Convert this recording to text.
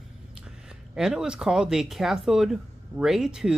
And it was called the cathode ray tube.